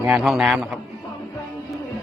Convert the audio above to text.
งานห้องน้ำนะครับ